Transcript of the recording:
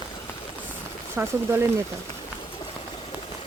শাসক দলের নেতা।